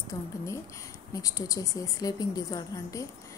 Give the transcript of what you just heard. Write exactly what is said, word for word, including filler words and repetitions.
ఉంటుంది. నెక్స్ట్ వచ్చేసి sleeping disorder అంటే.